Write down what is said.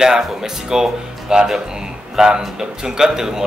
Của Mexico và được chưng cất từ một.